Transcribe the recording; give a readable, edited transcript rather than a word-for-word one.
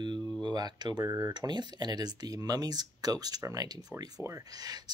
October 20th, and it is The Mummy's Ghost from 1944.